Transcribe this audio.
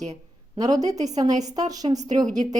Народитися найстаршим з трьох дітей.